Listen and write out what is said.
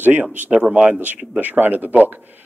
Museums, never mind the Shrine of the Book.